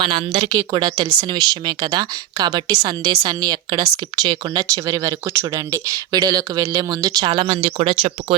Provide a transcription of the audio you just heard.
మనందరికీ కూడా తెలిసిన విషయమే కదా. కాబట్టి సందేశాన్ని ఎక్కడా స్కిప్ చేయకుండా చివరి వరకు చూడండి. వీడియోలోకి వెళ్లే ముందు చాలామంది కూడా చెప్పుకో.